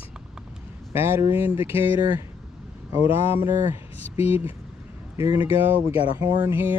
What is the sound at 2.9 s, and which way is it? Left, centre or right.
Speech, right.